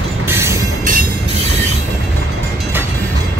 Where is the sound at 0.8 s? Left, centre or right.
Right.